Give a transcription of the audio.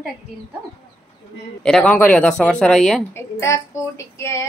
Green ତ। ଏଇଟା କଣ କରିବ 10 ବର୍ଷର ଇଏ? ଏଟାକୁ ଟିକେ।